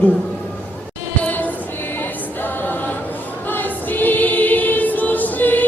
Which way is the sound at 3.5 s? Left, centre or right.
Left.